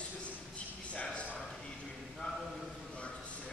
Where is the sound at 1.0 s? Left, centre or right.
Left.